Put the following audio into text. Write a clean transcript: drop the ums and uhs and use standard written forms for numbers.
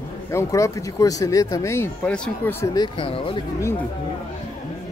É um crop de corcelê também? Parece um corcelê, cara. Olha que lindo.